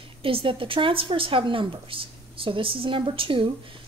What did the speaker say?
Is that the transfers have numbers. So this is number 2.